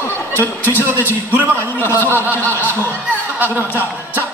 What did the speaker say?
저 죄송한데 지금 노래방 아니니까 서로 이렇게 하지 마시고. 노래방, 자.